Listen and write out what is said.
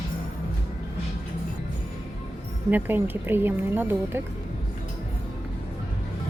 М'якенький, приємний на дотик.